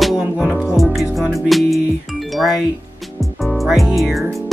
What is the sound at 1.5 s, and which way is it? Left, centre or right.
Music, centre.